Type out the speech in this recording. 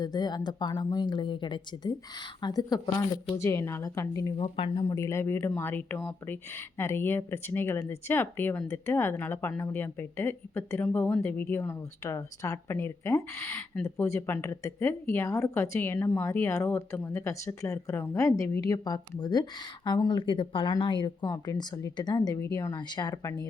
அந்த பணமும் எங்களுக்கு கிடச்சிது. அதுக்கப்புறம் அந்த பூஜையை என்னால் கண்டினியூவாக பண்ண முடியல. வீடு மாறிட்டோம், அப்படி நிறைய பிரச்சனைகள் இருந்துச்சு. அப்படியே வந்துட்டு அதனால் பண்ண முடியாமல் போயிட்டு இப்போ திரும்பவும் இந்த வீடியோ நான் ஸ்டார்ட் பண்ணியிருக்கேன். இந்த பூஜை பண்ணுறதுக்கு யாருக்காச்சும் என்ன மாதிரி யாரோ ஒருத்தவங்க வந்து கஷ்டத்தில் இருக்கிறவங்க இந்த வீடியோ பார்க்கும்போது அவங்களுக்கு இது பலனாக இருக்கும் அப்படின்னு சொல்லிட்டு தான் இந்த வீடியோ நான் ஷேர் பண்ணி.